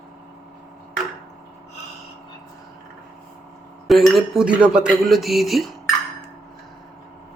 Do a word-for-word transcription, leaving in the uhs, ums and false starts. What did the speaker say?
এখানে পুদিনা পাতাগুলো দিয়ে দিই।